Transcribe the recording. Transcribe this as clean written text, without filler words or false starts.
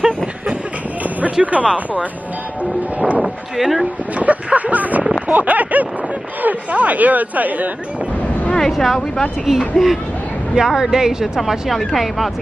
What you come out for? Dinner? What? You all irritating. All right, you all, we about to eat. You all heard Deja talking about she only came out to